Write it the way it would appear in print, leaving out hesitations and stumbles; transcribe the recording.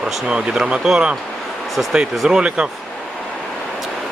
Поршневого гидромотора состоит из роликов.